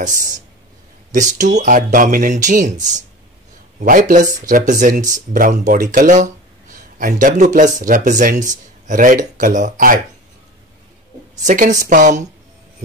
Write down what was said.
These two are dominant genes. Y plus represents brown body color and W plus represents red color eye. Second sperm.